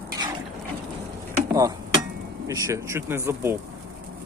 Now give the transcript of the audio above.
А, і ще, чуть не забув.